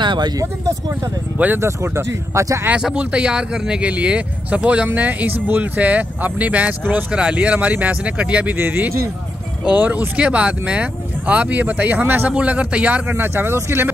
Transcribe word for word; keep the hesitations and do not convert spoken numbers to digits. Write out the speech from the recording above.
है भाई जी? वजन दस क्विंटल है जी। वजन दस क्विंटल। अच्छा, ऐसा बुल तैयार करने के लिए सपोज हमने इस बुल से अपनी भैंस क्रॉस करा ली और हमारी भैंस ने कटिया भी दे दी जी, और उसके बाद में आप ये बताइए, हम ऐसा बुल अगर तैयार करना चाहें तो उसके लिए।